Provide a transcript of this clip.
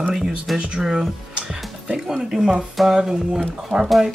I'm gonna use this drill. I think I'm gonna do my 5-in-1 carbide.